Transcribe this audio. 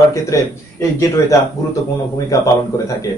ক্ষেত্রে এই গেটওয়েটা গুরুত্বপূর্ণ ভূমিকা পালন করে থাকে।